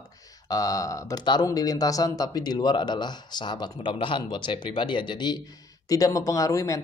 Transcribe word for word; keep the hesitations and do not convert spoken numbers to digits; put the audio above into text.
Uh, bertarung di lintasan tapi di luar adalah sahabat. Mudah-mudahan buat saya pribadi ya. Jadi tidak mempengaruhi mental.